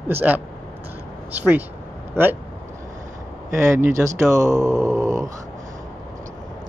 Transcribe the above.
This app. It's free, right? And you just go.